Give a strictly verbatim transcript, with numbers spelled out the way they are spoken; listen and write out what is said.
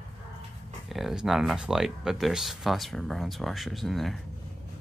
Yeah, there's not enough light, but there's phosphor bronze washers in there.